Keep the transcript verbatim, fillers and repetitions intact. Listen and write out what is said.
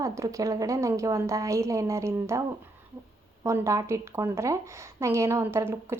ಅದ್ರ ಕೆಳಗಡೆ ನನಗೆ ಒಂದು ಐ ಲೈನರಿಂದ ಒಂದು ಡಾಟ್ ಇಟ್ಕೊಂಡ್ರೆ ನನಗೇನೋ ಒಂಥರ ಲುಕ್.